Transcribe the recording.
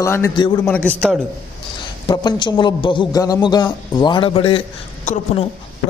బలాన్ని దేవుడు మనకిస్తాడు. ప్రపంచంలో బహుఘనముగా వాడబడే కృపను.